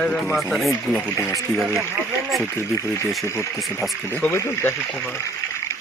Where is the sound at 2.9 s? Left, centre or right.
Left.